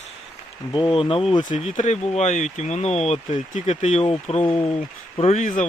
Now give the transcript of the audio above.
Бо на вулиці вітри бувають, і воно от тільки ти його прорізав.